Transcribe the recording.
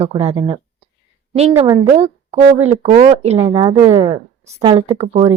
கூடாதுங்க. நீங்கள் வந்து கோவிலுக்கோ இல்லை ஏதாவது ஸ்தலத்துக்கு போகிறீங்க.